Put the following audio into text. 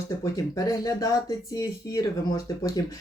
Можете потім переглядати ці ефіри, ви можете потім.